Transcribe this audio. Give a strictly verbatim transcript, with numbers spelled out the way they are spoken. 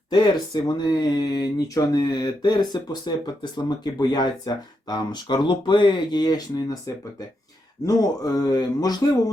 Тирси, вони нічого не тирси посипати, слимаки бояться, там шкарлупи яєчної насипати. Ну, е, можливо,